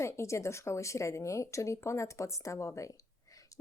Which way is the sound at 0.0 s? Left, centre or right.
Left.